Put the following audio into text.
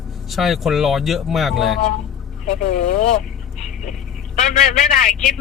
ใช่คนรอเยอะมากเลย โอ้โห ได้ถ่ายคลิป